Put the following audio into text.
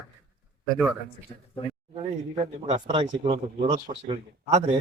ಧನ್ಯವಾದ. ಇದೀಗ ನಿಮ್ಗೆ ಅಸ್ತ್ರ ಆಗಿ ಸಿಕ್ಕಿರುವಂತದ್ದು ವಿರೋಧ ಪಕ್ಷಗಳಿಗೆ. ಆದ್ರೆ.